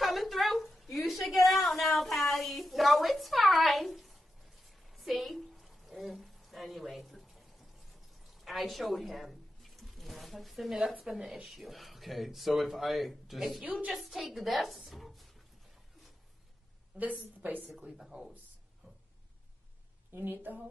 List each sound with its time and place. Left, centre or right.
0.0 s a sound: centre
11.4 s speech: centre
13.6 s a woman's voice: centre
13.9 s speech: centre
17.0 s a woman's voice: right
17.9 s speech: centre
20.1 s a woman's voice: right